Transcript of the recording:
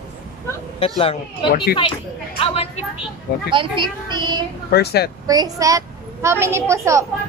Set lang. 150. 25. Ah, 150. 150 150 per set. Per set. How many puso?